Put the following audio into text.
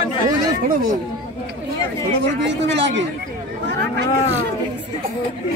ছোট বউ, ছোট বউ তুমি লাগে।